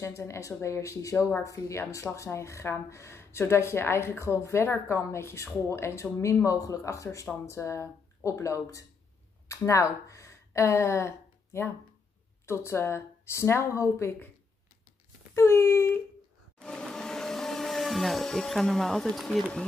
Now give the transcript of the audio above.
En SLB'ers die zo hard voor jullie aan de slag zijn gegaan. Zodat je eigenlijk gewoon verder kan met je school en zo min mogelijk achterstand oploopt. Nou, ja, tot snel hoop ik. Doei! Nou, ik ga normaal altijd via de